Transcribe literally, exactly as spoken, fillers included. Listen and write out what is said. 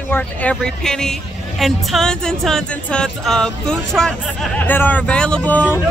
Worth every penny, and tons and tons and tons of food trucks that are available.